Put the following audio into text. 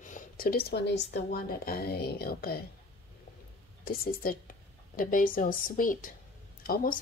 So this one is the one that I, okay. This is the basil sweet, almost.